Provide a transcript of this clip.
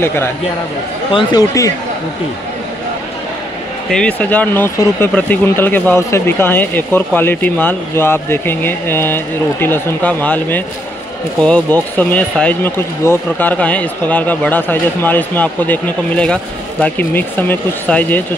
लेकर आए? 11 बॉक्स। कौन सी? ऊटी। ऊटी। 23,900 रुपये प्रति क्विंटल के भाव से बिका है। एक और क्वालिटी माल जो आप देखेंगे रोटी लहसुन का माल में को बॉक्स में साइज में कुछ दो प्रकार का है। इस प्रकार का बड़ा साइज माल इसमें आपको देखने को मिलेगा। बाकी मिक्स में कुछ साइज है जो।